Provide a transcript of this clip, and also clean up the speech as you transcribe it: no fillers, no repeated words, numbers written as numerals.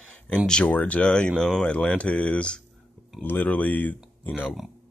In Georgia. Atlanta is literally,